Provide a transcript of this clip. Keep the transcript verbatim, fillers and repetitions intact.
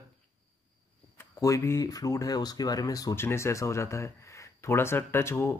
कोई भी फ्लूइड है उसके बारे में सोचने से ऐसा हो जाता है। थोड़ा सा टच हो।